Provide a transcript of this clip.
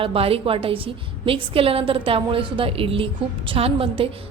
बारीक वाटायची. मिक्स केल्यानंतर त्यामुळे सुद्धा इडली खूप छान बनते.